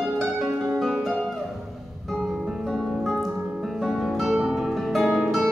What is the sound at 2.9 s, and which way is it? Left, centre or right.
Music, centre.